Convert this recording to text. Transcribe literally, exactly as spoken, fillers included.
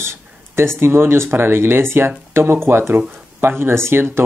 Testimonios para la Iglesia, tomo cuatro, página ciento.